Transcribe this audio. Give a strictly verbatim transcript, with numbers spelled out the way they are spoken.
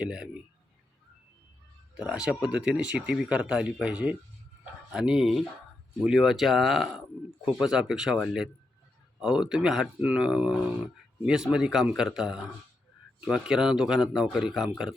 केलं आहे आम्ही. तर अशा पद्धतीने शेती बी करता आली पाहिजे. आणि मुलीवाच्या खूपच अपेक्षा वाढल्या आहेत. अहो, तुम्ही हाट मेसमध्ये काम करता किंवा किराणा दुकानात नोकरी काम करता.